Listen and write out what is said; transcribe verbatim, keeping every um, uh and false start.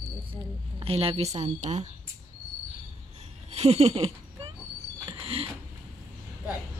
I love you, Santa. God.